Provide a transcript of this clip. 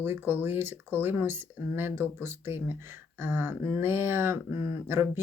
Були колись недопустимі. Не робіть.